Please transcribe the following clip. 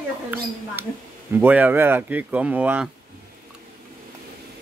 Voy a ver aquí cómo va.